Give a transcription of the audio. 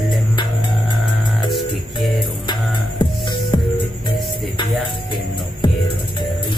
Más que quiero más de este viaje, no quiero aterrizar.